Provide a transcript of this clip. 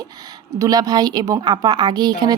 দুলাভাই এবং আপা আগে এখানে।